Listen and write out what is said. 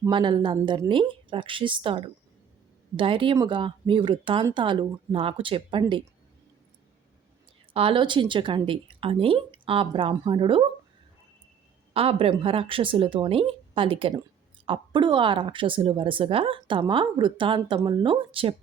మనల్ని అందరినీ రక్షిస్తాడు. ధైర్యముగా మీ వృత్తాంతాలు నాకు చెప్పండి, ఆలోచించకండి అని ఆ బ్రాహ్మణుడు ఆ బ్రహ్మరాక్షసులతోని పలికెను. అప్పుడు ఆ రాక్షసులు వరుసగా తమ వృత్తాంతములను.